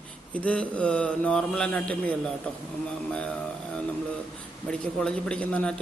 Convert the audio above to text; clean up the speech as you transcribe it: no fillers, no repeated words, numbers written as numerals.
ഇത് normal anatomy അല്ല കേട്ടോ. നമ്മൾ മെഡിക്കൽ കോളേജിൽ പഠിക്കുന്ന.